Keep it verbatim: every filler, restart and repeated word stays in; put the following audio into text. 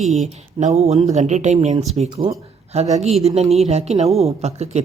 ನಾವು ಒಂದು ಗಂಟೆ ಟೈಮ್ ನೆನೆಸ್ಬೇಕು. ಹಾಗಾಗಿ ಇದನ್ನು ನೀರು ಹಾಕಿ ನಾವು ಪಕ್ಕಕ್ಕೆ.